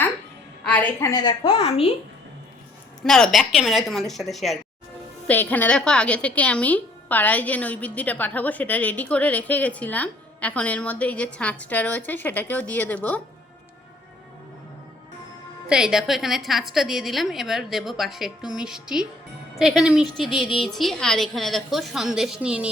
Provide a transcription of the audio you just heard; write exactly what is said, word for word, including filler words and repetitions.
আর এখানে দেখো আমি, দাঁড়াও ব্যাক ক্যামেরায় তোমাদের সাথে শেয়ার। তো এখানে দেখো আগে থেকে আমি পাড়ায় যে নৈবেদ্যটা পাঠাবো সেটা রেডি করে রেখে গেছিলাম। এখন এর মধ্যে এই যে ছাঁচটা রয়েছে সেটাকেও দিয়ে দেব। তো এই দেখো এখানে ছাঁচটা দিয়ে দিলাম। এবার দেবো পাশে একটু মিষ্টি। তো এখানে মিষ্টি দিয়ে দিয়েছি। আর এখানে দেখো সন্দেশ নিয়ে নিয়ে।